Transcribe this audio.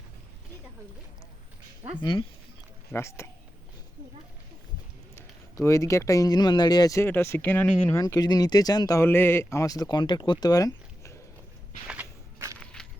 রাস্তা। তো এদিকে একটা ইঞ্জিন ভ্যান দাঁড়িয়ে আছে, এটা second hand engine van. কেউ যদি নিতে চান তাহলে আমার সাথে কন্ট্যাক্ট করতে পারেন।